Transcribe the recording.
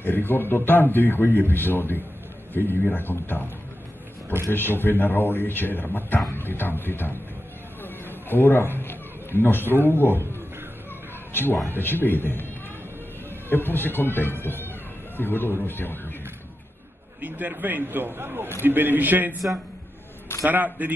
E ricordo tanti di quegli episodi che egli mi raccontava, processo Fenaroli, eccetera, ma tanti, tanti, tanti. Ora il nostro Ugo ci guarda, ci vede e forse è contento di quello che noi stiamo facendo. L'intervento di beneficenza sarà dedicato.